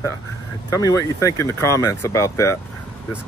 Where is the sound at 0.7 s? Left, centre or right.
Centre.